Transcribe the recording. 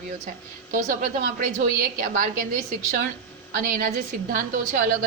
છે. તો સૌપ્રથમ આપણે જોઈએ કે આ બાળ કેન્દ્રિત શિક્ષણ અને એના જે સિદ્ધાંતો છે અલગ.